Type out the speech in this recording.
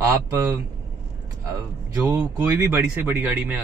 आप जो कोई भी बड़ी से बड़ी गाड़ी में।